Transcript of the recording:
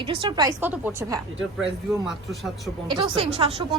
এই ড্রেসটার প্রাইস কত পড়ছে ভাই? এটার প্রাইস দিব মাত্র 750। এটাও সেম 750।